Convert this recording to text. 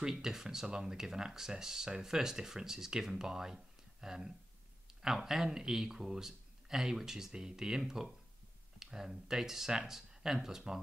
Difference along the given axis. So the first difference is given by out n equals a, which is the input data set, n plus 1.